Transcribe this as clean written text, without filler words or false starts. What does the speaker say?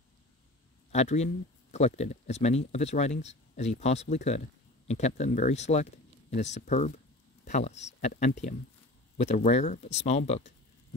Adrian collected as many of his writings as he possibly could, and kept them very select in his superb palace at Antium, with a rare but small book.